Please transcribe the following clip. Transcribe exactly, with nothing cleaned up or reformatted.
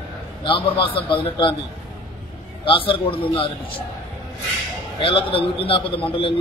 November മാസം പതിനെട്ടാം തീയതി കാസർഗോഡ് നിന്ന് ആരംഭിച്ചു. കേരളത്തിലെ നൂറ്റി നാൽപ്പത് മണ്ഡലങ്ങളിൽ.